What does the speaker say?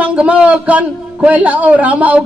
Gimikan koilao ramao.